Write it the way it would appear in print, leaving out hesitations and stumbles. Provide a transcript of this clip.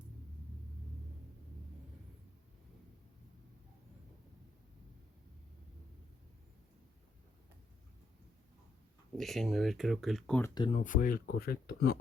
Déjenme ver, creo que el corte no fue el correcto. No.